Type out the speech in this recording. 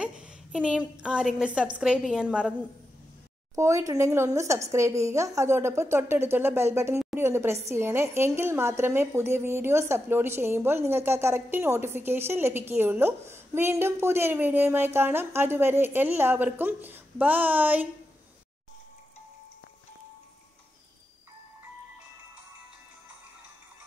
ഇനിയും ആരെങ്കിലും സബ്സ്ക്രൈബ് ചെയ്യാൻ മറന്നു പോയിട്ടുണ്ടെങ്കിൽ ഒന്ന് സബ്സ്ക്രൈബ് ചെയ്യുക. അതോടൊപ്പം തൊട്ടടുത്തുള്ള ബെൽ ബട്ടൺ കൂടി ഒന്ന് പ്രസ് ചെയ്യണേ. എങ്കിൽ മാത്രമേ പുതിയ വീഡിയോസ് അപ്ലോഡ് ചെയ്യുമ്പോൾ നിങ്ങൾക്ക് ആ കറക്റ്റ് നോട്ടിഫിക്കേഷൻ ലഭിക്കുകയുള്ളൂ. വീണ്ടും പുതിയൊരു വീഡിയോയുമായി കാണാം. അതുവരെ എല്ലാവർക്കും ബായ്.